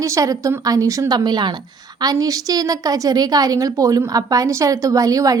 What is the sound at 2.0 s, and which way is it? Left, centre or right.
A woman's voice, right.